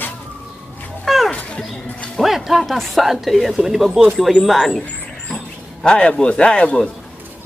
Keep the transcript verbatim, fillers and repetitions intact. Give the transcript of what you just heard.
Ah. Wewe tata, asante Yesu, umenipa bosi wa imani. Haya bosi, haya bosi.